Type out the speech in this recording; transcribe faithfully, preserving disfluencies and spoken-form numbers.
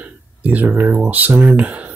These are very well centered.